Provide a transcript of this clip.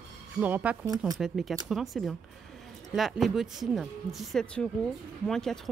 Je me rends pas compte en fait, mais 80 c'est bien. Là, les bottines, 17 €, moins 80.